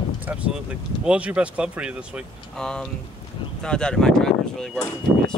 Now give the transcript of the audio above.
Absolutely. What was your best club for you this week? Without a doubt, my driver is really working for me this